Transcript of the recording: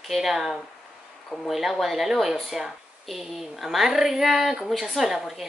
Que era como el agua del aloe, o sea, amarga como ella sola, porque